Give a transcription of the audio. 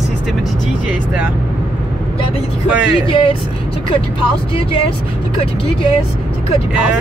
Sidst det med de DJ's der. Ja, de kørte DJ's, så kørte de pause DJ's, så kørte de DJ's, så kørte de pause.